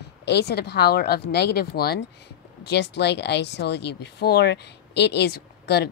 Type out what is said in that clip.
A to the power of negative 1, just like I told you before, it is